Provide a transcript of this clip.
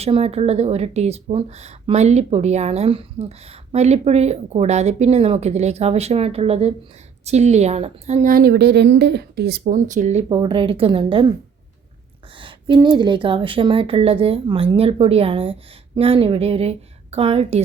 ആവശ്യമായിട്ടുള്ളത് 1 ടീസ്പൂൺ മല്ലിപ്പൊടിയാണ്. മല്ലിപ്പൊടി കൂടാതെ പിന്നെ നമുക്കിതിലേക്ക് ആവശ്യമായിട്ടുള്ളത് ചില്ലിയാണ്. ഞാനിവിടെ 2 teaspoon chilli powder എടുക്കുന്നുണ്ട്. പിന്നെ ഇതിലേക്ക് ആവശ്യമായിട്ടുള്ളത് മഞ്ഞൾപ്പൊടിയാണ്. ഞാനിവിടെ ഒരു 1/4 ടീസ്പൂൺ.